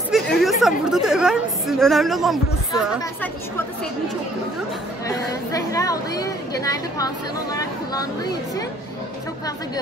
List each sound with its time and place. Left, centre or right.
0.1 s speech: centre
5.0 s speech: centre
8.2 s speech: centre